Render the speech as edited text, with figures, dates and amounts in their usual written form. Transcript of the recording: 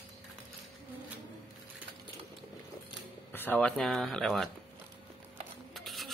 Pesawatnya lewat.